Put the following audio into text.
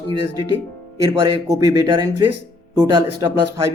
USDT। এরপরে copy better entries, total stop loss 5।